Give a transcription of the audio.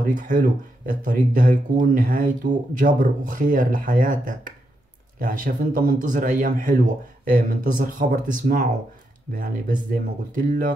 طريق حلو، الطريق ده هيكون نهايته جبر وخير لحياتك. يعني شايف انت منتظر أيام حلوة، منتظر خبر تسمعه يعني، بس زي ما قلت لك.